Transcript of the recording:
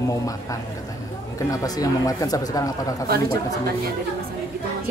Mau makan katanya. Mungkin apa sih yang menguatkan sampai sekarang? Apakah kakak menguatkan sendiri? Dari Mas Andi gitu.